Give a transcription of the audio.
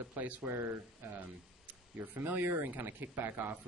A place where you're familiar and kind of kick back off.